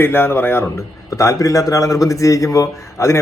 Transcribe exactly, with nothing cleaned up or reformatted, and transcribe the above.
ഇല്ല എന്ന് പറയാറുണ്ട്. അപ്പോൾ താല്പര്യമില്ലാത്ത ഒരാളെ നിർബന്ധിച്ച് ചെയ്യിക്കുമ്പോൾ അതിന്.